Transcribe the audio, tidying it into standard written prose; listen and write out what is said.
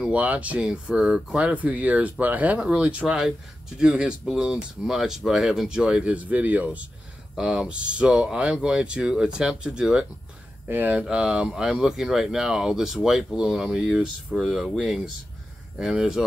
Watching for quite a few years, but I haven't really tried to do his balloons much, but I have enjoyed his videos. So I'm going to attempt to do it, and I'm looking right now, this white balloon I'm going to use for the wings, and there's